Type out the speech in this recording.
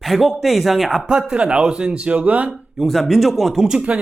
100억대 이상의 아파트가 나올 수 있는 지역은 용산 민족공원 동측편이.